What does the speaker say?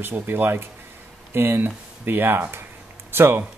Will be like in the app. So.